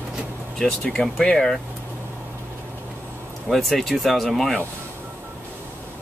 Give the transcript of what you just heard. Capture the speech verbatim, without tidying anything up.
Just to compare, let's say two thousand miles.